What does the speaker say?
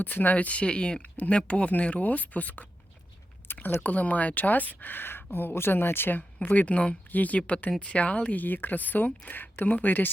Це навіть ще і не повний розпуск, але коли маю час, уже наче видно її потенціал, її красу, тому вирішила.